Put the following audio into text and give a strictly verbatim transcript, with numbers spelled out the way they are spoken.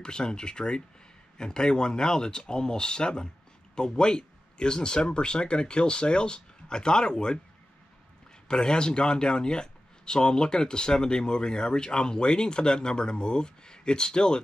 percent interest rate and pay one now that's almost seven. But wait, isn't seven percent gonna kill sales? I thought it would, but it hasn't gone down yet. So I'm looking at the seven-day moving average. I'm waiting for that number to move. It's still at